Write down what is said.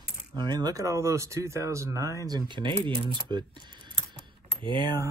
I mean, look at all those 2009s and Canadians, but yeah,